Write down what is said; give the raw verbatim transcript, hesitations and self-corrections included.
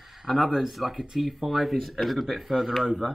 And others, like a T five, is a little bit further over.